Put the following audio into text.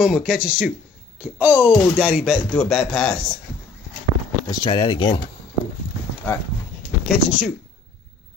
Catch and shoot. Oh, Daddy threw a bad pass. Let's try that again. All right. Catch and shoot.